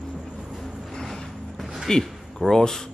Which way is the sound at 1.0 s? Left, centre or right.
Centre.